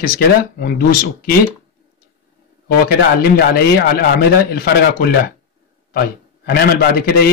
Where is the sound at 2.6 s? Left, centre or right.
Left.